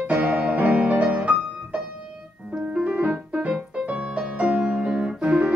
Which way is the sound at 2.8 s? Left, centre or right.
Right.